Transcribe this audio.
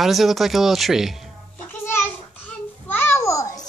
How does it look like a little tree? Because it has 10 flowers.